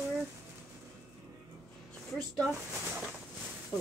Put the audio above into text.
First off,